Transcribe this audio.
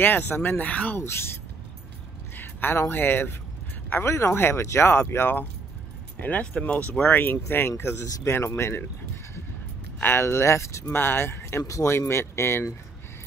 Yes, I'm in the house. I really don't have a job, y'all. And that's the most worrying thing because it's been a minute. I left my employment in